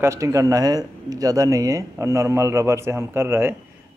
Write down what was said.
Casting करना है, ज़्यादा नहीं है, और नॉर्मल रबर से हम कर रहे हैं।